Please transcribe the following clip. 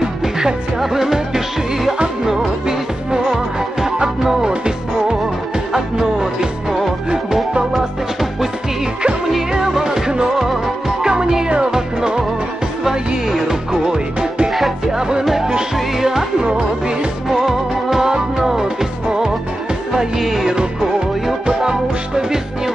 Ты хотя бы напиши одно письмо, одно письмо, одно письмо, будто ласточку впусти ко мне в окно, ко мне в окно. Своей рукой ты хотя бы напиши одно письмо, одно письмо, своей рукою, потому что без него.